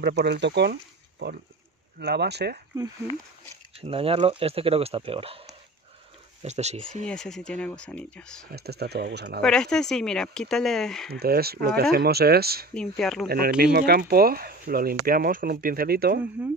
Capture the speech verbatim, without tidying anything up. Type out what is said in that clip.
Por el tocón, por la base, Uh-huh. sin dañarlo. Este creo que está peor. Este sí. Sí, ese sí tiene gusanillos. Este está todo agusanado. Pero este sí, mira, quítale. Entonces lo que hacemos es limpiarlo un en el mismo campo lo limpiamos con un pincelito. Uh-huh.